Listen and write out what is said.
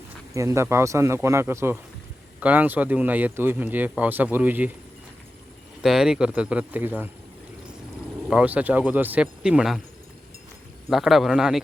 यंदा पावसान कोणाक असो कळांक सुद्धा दिवंक ना येतूय, म्हणजे पावसापूर्वी जी तयारी करतात प्रत्येक जण पावसाच्या अगोदर सेफ्टी म्हणा, लाकडा भरणं आणि.